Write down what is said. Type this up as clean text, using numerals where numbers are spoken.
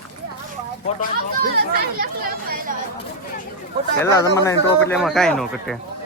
પહેલા જમાનાની ટોપ એટલે એમાં કાંઈ ન ઘટે.